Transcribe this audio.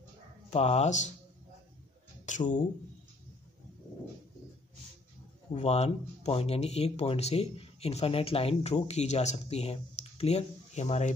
pass through one point, यानी एक point से infinite line draw की जा सकती है। क्लियर, ये हमारा।